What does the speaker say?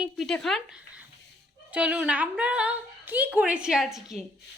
পিঠে খান। চলুন আমরা কি করেছি আজকে।